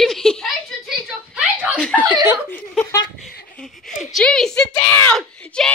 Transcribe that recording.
Jimmy! Hate you, teacher! Hate you! Jimmy, sit down!